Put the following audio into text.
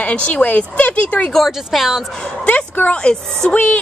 And she weighs 53 gorgeous pounds. This girl is sweet.